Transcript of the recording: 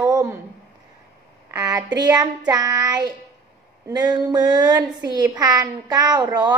ม เตรียมจ่าย